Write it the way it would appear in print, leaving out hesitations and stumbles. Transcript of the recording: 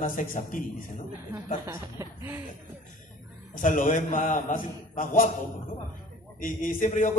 Más sex appeal, dice, ¿no? El parche, ¿no? O sea, lo ves más guapo, pues, ¿no? Y siempre yo